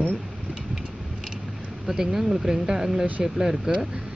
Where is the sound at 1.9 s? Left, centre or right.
Centre.